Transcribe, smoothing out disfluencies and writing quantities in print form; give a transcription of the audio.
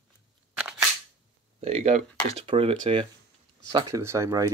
There you go, just to prove it to you. Exactly the same radio.